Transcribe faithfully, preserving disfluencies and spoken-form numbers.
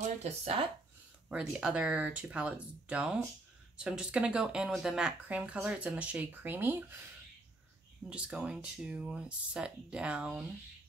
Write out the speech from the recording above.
To set, where the other two palettes don't. So I'm just gonna go in with the MAC cream color. It's in the shade Creamy. I'm just going to set down.